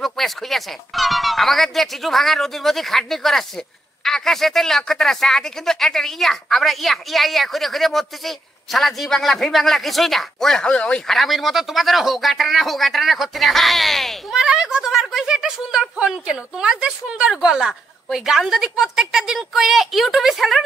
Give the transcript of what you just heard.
Page খুলেছে, আমাকে দিয়ে টিটু ভাঙা রোদির মধ্যে খাটনি করাচ্ছে। আকাশেতে নক্ষত্র আছে, আদি কিন্তু এটা ইয়া আমরা ইয়া ইয়া ইয়া করে করে মরতেছি। শালা জি বাংলা ফি বাংলা কিছুই না। ওই ওই হারামির মতো তোমাদের হোগাতরা না হোগাতরা না করতে না। তোমার আমি কতবার কইছি একটা সুন্দর ফোন কেন, তোমার যে সুন্দর গলা, ওই গান যদি প্রত্যেকটা দিন কইরে ইউটিউবে ছাড়ো।